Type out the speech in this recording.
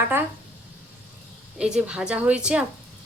এই যে ভাজা হয়েছে।